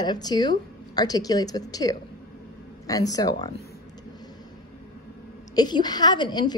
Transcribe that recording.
Of 2 articulates with 2, and so on. If you have an inferior